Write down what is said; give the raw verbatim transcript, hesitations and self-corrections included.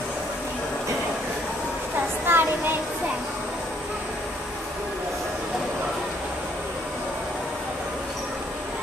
Ta stari ve ce.